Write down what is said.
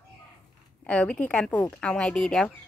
วิธีการปลูกเอาไงดีเดี๋ยว